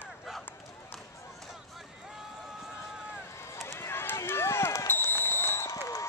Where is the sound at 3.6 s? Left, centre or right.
Left.